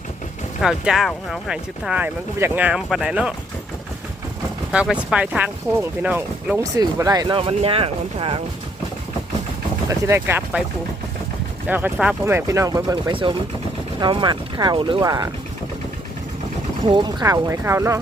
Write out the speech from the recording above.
ข้าวเจ้าเฮาไฮ่สุดท้าย มันก็บ่อยากงามปานใดเนาะ เฮาก็สิไปทางโค้งพี่น้อง ลงซื่อบ่ได้เนาะ มันยากหนทาง ก็สิได้กลับไปพู้น แล้วก็พาพ่อแม่พี่น้องไปเบิ่งไปชม เฮามัดข้าวหรือว่าโฮมข้าวให้เขาเนาะ